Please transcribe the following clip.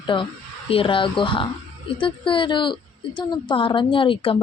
കേട്ടോ ഹിറാ ഗുഹ. ഇതൊന്നും പറഞ്ഞറിയിക്കാൻ.